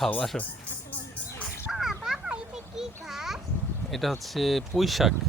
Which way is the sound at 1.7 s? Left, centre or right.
Centre.